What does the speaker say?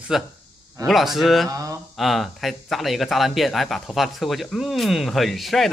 事吴老师啊，他扎了一个渣男辫，来把头发侧过去，很帅的。